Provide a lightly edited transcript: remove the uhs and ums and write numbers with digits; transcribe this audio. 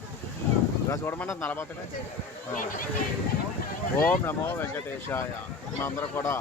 ఇలా చూడమన్నా నలబోతాడే. ఓం నమో వెంకటేశాయ. మనందరూ కూడా.